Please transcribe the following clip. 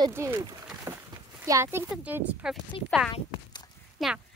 The dude. Yeah, I think the dude's perfectly fine. Now,